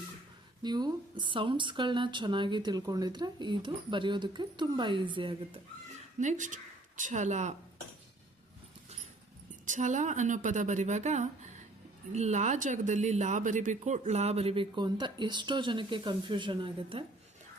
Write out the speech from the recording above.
ನೀವು ಸೌಂಡ್ಸ್ಗಳನ್ನ ಚೆನ್ನಾಗಿ ತಿಳ್ಕೊಂಡಿದ್ರೆ ಇದು ಬರೆಯೋದಕ್ಕೆ ತುಂಬ ಈಸಿ ಆಗುತ್ತೆ. ನೆಕ್ಸ್ಟ್ ಛಲ. ಛಲ ಅನ್ನೋ ಪದ ಬರೆಯುವಾಗ ಲಾ ಜಾಗದಲ್ಲಿ ಲಾ ಬರಿಬೇಕು, ಲಾ ಬರಿಬೇಕು ಅಂತ ಎಷ್ಟೋ ಜನಕ್ಕೆ ಕನ್ಫ್ಯೂಷನ್ ಆಗುತ್ತೆ.